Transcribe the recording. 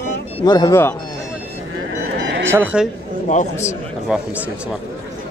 مرحبا. شحال خي؟ 54. 54 تبارك الله.